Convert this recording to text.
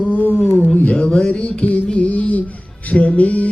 ఎవరికి నీ క్షమే.